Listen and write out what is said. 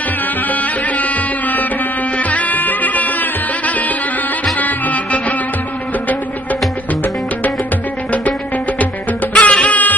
(no speech)